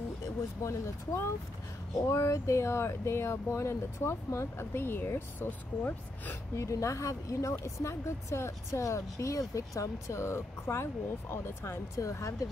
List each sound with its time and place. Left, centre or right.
0.2 s speech: left
5.5 s speech: left
6.5 s a woman's voice: left
7.5 s speech: left
12.0 s a woman's voice: left